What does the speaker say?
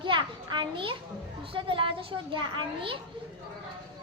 घ्या आणि दुसऱ्या तलावाचा शोध घ्या आणि.